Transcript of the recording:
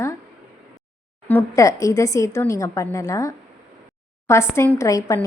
முட்டை இதை சேர்த்தும் நீங்கள் பண்ணலாம். First time try பண்ணி.